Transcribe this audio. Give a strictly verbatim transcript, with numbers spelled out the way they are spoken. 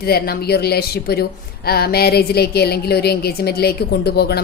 തരണം, ഈ ഒരു റിലേഷൻഷിപ്പ് ഒരു മാരേജിലേക്ക് അല്ലെങ്കിൽ ഒരു എൻഗേജ്മെന്റിലേക്ക് കൊണ്ടുപോകണം.